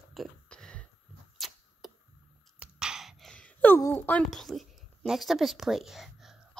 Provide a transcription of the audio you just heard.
Hello, I'm Play. Next up is Play.